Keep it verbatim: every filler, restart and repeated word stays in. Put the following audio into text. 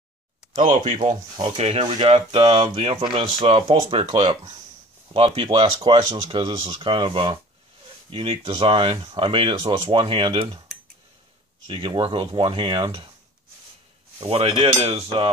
Hello, people. Okay, here we got uh, the infamous uh, Postspear clip. A lot of people ask questions because this is kind of a unique design. I made it so it's one-handed, so you can work it with one hand. And what I did is uh,